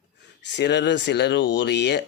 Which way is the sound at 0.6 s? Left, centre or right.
Left.